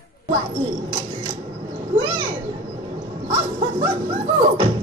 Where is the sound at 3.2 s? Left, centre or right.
Right.